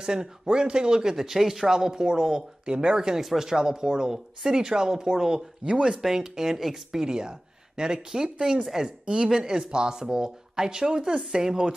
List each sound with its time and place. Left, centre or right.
0.0 s speech: right
1.1 s speech: centre
2.7 s speech: right
3.0 s a woman's voice: right